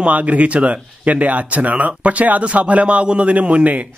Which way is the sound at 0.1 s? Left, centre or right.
Right.